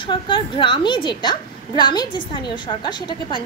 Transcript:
সরকার গ্রামে যেটা, গ্রামের যে স্থানীয় সরকার সেটাকে।